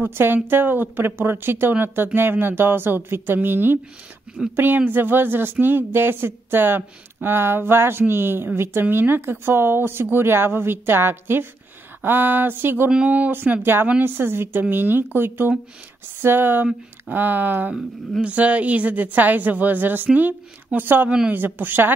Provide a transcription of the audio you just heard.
От препоръчителната дневна доза от витамини. Прием за възрастни 10 важни витамина. Какво осигурява Вита Актив? Сигурно снабдяване с витамини, които са и за деца, и за възрастни, особено и за пушачи.